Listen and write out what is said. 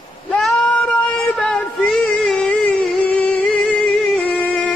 لا ريب فيه.